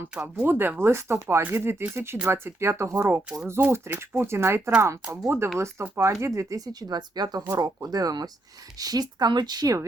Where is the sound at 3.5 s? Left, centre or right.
Right.